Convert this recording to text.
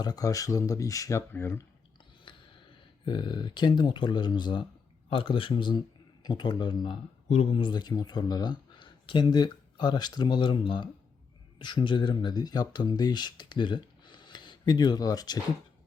Para karşılığında bir iş yapmıyorum. Kendi motorlarımıza, arkadaşımızın motorlarına, grubumuzdaki motorlara kendi araştırmalarımla, düşüncelerimle yaptığım değişiklikleri videolar çekip